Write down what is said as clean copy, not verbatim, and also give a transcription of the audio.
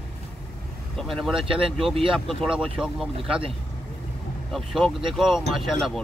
तो मैंने बोला चलें जो भी है आपको थोड़ा बहुत शौक मौक दिखा दें। तो अब शौक देखो माशाल्लाह बोलो।